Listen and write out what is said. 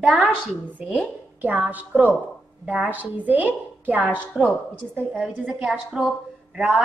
Dash is a cash crop. Dash is a cash crop. Which is a cash crop?